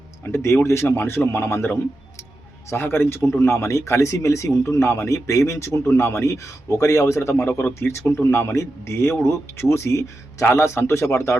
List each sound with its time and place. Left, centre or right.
0.3 s a man's voice: left
4.8 s speech: left